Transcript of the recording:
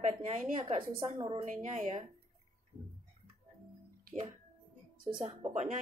Petnya ini agak susah nuruninnya ya. Ya, susah. Pokoknya.